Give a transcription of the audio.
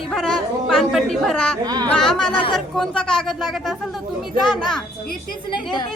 भरा, पानपट्टी भरा. मग आम्हाला जर कोणता कागद लागत असेल तर तुम्ही द्या ना. देतीच नाही. देतीच.